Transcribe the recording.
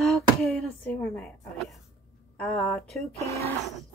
Okay, let's see where I'm at. Oh, yeah. 2 cans.